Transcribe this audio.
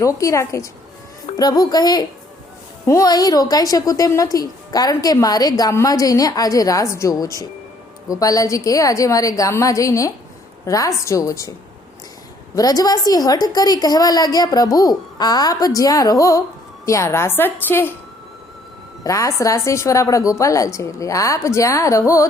રોકી રાખે છે. પ્રભુ કહે, હું અહીં રોકાઈ શકું તેમ નથી, કારણ કે મારે ગામમાં જઈને આજે રાસ જોવો છે. ગોપાલલાલજી કહે, આજે મારે ગામમાં જઈને રાસ જોવો છે. વ્રજવાસી હઠ કરી કહેવા લાગ્યા, પ્રભુ, આપ જ્યાં રહો ત્યાં રાસ જ છે. રાસ રાસેશ્વર આપણા ગોપાલલાલ છે, એટલે આપ જ્યાં રહો.